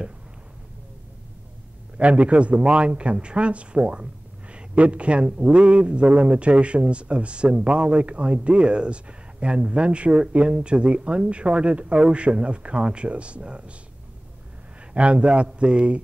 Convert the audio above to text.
And because the mind can transform, it can leave the limitations of symbolic ideas and venture into the uncharted ocean of consciousness. And that the